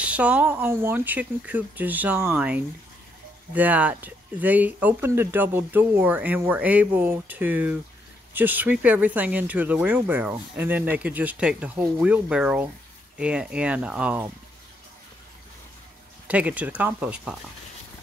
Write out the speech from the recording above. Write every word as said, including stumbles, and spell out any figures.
Saw on One Chicken Coop Design that they opened the double door and were able to just sweep everything into the wheelbarrow, and then they could just take the whole wheelbarrow and, and um, take it to the compost pile.